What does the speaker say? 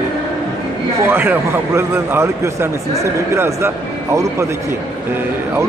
Bu fuar ama buraların ağırlık göstermesinin sebebi biraz da Avrupa'daki Avrupa.